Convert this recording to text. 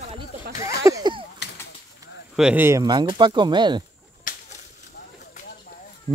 Pues sí, mango para comer.